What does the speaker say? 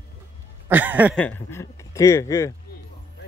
คือ